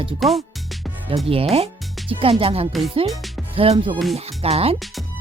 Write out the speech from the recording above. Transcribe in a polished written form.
주고 여기에 집간장 한 큰술, 저염소금 약간,